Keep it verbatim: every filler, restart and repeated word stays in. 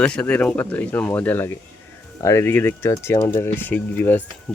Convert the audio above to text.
ওদের সাথে এরকম করতে ভীষণ মজা লাগে। আর এদিকে দেখতে পাচ্ছি আমাদের সেই গিরিবাজ।